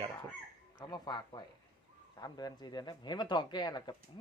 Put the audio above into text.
เขามาฝากไว้3 เดือน 4 เดือนแล้วเห็นมันท้องแก่แล้วก็